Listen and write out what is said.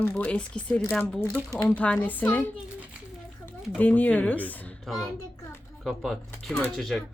Bu eski seriden bulduk 10 tanesini. Deniyoruz. Kapatayım mı gözümü? Tamam. Kapat. Kim açacak?